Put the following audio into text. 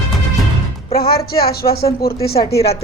प्रहारचे आश्वासन पूर्तीसाठी रात्री.